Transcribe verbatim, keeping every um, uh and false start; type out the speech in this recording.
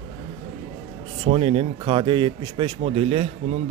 Sony'nin K D yetmiş beş modeli. Bunun